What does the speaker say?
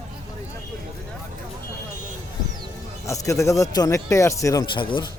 আজকে দেখা যাচ্ছে অনেকটাই আসছে রংসাগর।